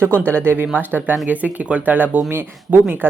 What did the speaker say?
ಶಕುಂತಲಾ ದೇವಿ master ಪ್ಲಾನ್ಗೆ ಸಿಕ್ಕಿಕೊಳ್ತಾಳ ಭೂಮಿ. ಭೂಮಿಕಾ.